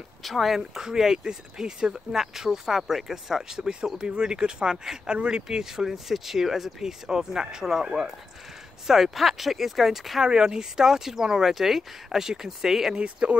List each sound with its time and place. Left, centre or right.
0.2 s speech: centre
0.6 s speech: centre
10.2 s speech: centre
12.9 s speech: right